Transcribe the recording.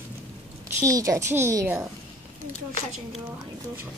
Cheetah, cheetah.